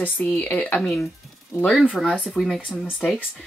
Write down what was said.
To see, I mean, learn from us if we make some mistakes.